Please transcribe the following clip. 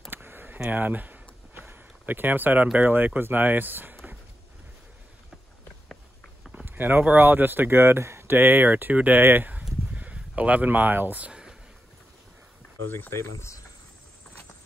And the campsite on Bear Lake was nice. And overall, just a good day or 2 day, 11 miles. Closing statements.